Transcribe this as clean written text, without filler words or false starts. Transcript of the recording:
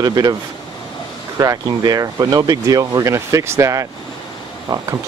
Little bit of cracking there, but no big deal. We're going to fix that.